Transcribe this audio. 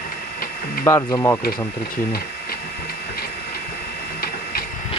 Bardzo mokre są trociny.